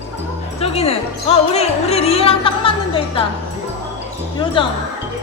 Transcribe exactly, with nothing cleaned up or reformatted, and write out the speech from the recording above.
저기는 어 우리 우리 리랑 딱 맞는 데 있다. 요정.